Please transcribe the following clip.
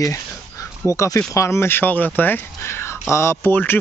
वो काफ़ी फार्म में शौक़ रखता है, पोल्ट्री।